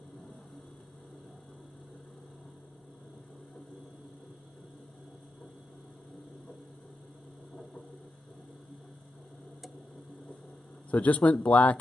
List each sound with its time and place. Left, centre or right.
10.9 s speech: left